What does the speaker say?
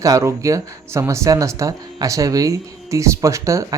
आरोग्य समस्या नसतात. अशा वेळी ती स्पष्ट.